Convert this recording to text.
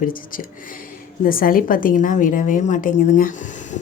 பிடிச்சிச்சு. இந்த சளி பார்த்திங்கன்னா விடவே மாட்டேங்குதுங்க.